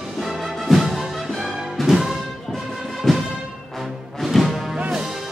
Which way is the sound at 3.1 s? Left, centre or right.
Centre.